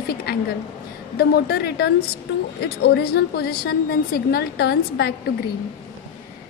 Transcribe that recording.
Angle. The motor returns to its original position when signal turns back to green.